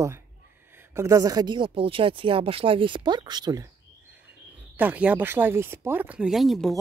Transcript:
Когда заходила, получается, я обошла весь парк, что ли? Так, я обошла весь парк, но я не была.